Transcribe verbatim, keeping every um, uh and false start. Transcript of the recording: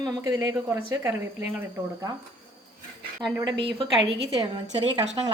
നമുക്കിതിലേക്ക് കുറച്ച് കറിവേപ്പിലയും കൂടെ ഇട്ട് കൊടുക്കാം. ഞാനിവിടെ ബീഫ് കഴുകി ചെറിയ കഷ്ണങ്ങൾ.